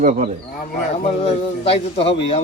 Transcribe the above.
ব্যাপারে। আমার যাইতে তো হবেই।